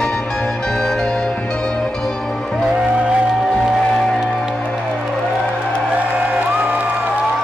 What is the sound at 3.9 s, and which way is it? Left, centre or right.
Music, centre.